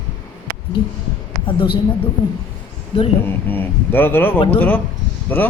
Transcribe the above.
কি? আর দোষে না, ধরি লও। ধরো, ধরো, বাবু, ধরো, ধরো।